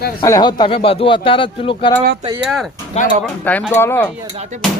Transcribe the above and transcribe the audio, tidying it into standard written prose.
અલે હવે તમે બધું અત્યારે જ પેલું કરાવવા તૈયાર. ટાઈમ તો હાલો. રાતે.